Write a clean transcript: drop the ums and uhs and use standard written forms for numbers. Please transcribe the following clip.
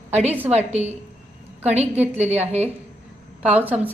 2.5 वाटी कणिक घेतलेली आहे, पाव चमचा.